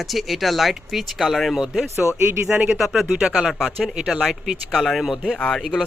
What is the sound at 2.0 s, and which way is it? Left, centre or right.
Speech, left.